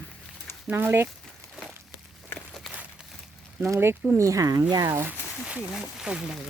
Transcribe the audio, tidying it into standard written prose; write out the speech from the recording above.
น้องเล็ก น้องเล็กผู้มีหางยาว สีมันตุ่มเลย